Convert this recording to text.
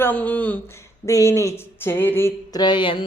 దీని చరిత్ర.